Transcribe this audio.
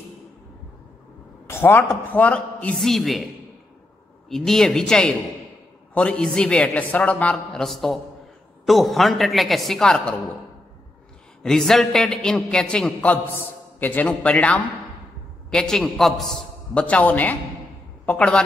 Thought for easy way, ઈદીએ વિચાર્યું, four easy way એટલે સરળ માર્ગ, રસ્તો, ટુ હન્ટ એટલે કે શિકાર કરવો, રિઝલ્ટેડ in catching cubs, કે જેનું પરિણામ કેચિંગ કબ્સ, બચ્ચાઓને પકડવાની.